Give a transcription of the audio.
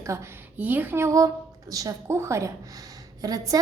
Їхнього шеф-кухаря. Рецепт.